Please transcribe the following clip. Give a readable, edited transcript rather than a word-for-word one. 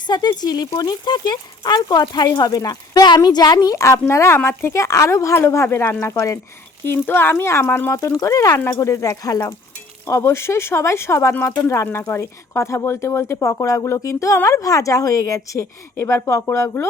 সাথে চিলি পনির থাকে আর কথাই হবে না। তবে আমি জানি আপনারা আমার থেকে আরও ভালোভাবে রান্না করেন, কিন্তু আমি আমার মতন করে রান্না করে দেখালাম। অবশ্যই সবাই সবার মতন রান্না করে। কথা বলতে বলতে পকোড়াগুলো কিন্তু আমার ভাজা হয়ে গেছে। এবার পকোড়াগুলো